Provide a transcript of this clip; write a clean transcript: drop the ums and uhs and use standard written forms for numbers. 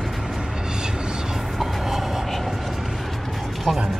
It's just so cool. Hold on.